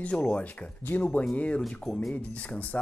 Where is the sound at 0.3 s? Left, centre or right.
Left.